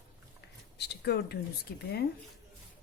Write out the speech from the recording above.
İşte gördüğünüz gibi.